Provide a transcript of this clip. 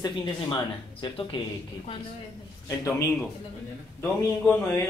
Este fin de semana, ¿cierto? ¿Cuándo es? El domingo. Domingo 9.